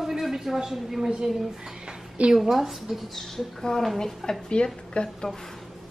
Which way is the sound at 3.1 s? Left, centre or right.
Centre.